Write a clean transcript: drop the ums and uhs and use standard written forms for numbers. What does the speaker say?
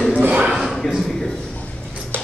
Guest speaker.